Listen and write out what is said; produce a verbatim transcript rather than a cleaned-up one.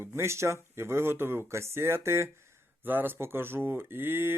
Днища і виготовив касети. Зараз покажу. І.